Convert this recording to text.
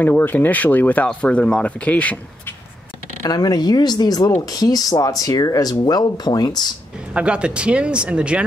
To work initially without further modification. And I'm going to use these little key slots here as weld points. I've got the tins and the